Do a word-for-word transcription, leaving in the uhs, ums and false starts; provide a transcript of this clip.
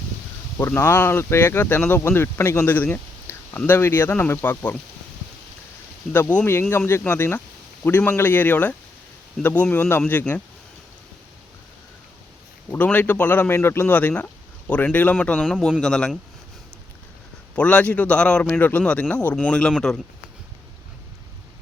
ஒரு நாலு ஏக்கர் தென்னந்தோப்பு வந்து விற்பனைக்கு வந்துக்குதுங்க. அந்த வீடியோ தான் நம்ம பார்க்க போகிறோம். இந்த பூமி எங்கே அமைஞ்சிருக்குன்னு பார்த்தீங்கன்னா குடிமங்கலம் ஏரியாவில் இந்த பூமி வந்து அமைஞ்சிருக்குங்க. உடுமலை டு பல்லடம் மெயின் ரோட்லேருந்து பார்த்தீங்கன்னா ஒரு ரெண்டு கிலோமீட்டர் வந்தோம்னா பூமிக்கு வந்துடலாங்க. பொள்ளாச்சி டு தாராபுரம் மெயின் ரோட்லேருந்து பார்த்தீங்கன்னா ஒரு மூணு கிலோமீட்டர் வருங்க.